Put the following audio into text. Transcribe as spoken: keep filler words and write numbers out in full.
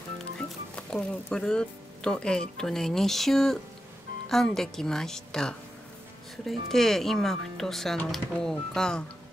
はい、ここをぐるっと、えっとね、に周編んできました。それで今太さの方が。